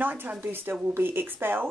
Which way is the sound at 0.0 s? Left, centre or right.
Right.